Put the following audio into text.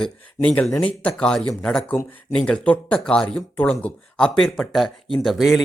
நீங்கள் நினைத்த காரியம் நடக்கும், நீங்கள் தொட்ட காரியம் துளங்கும். அப்பேற்பட்ட இந்த வேலை.